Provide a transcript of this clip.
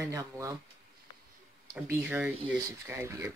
Down below. And be sure you're subscribed to your.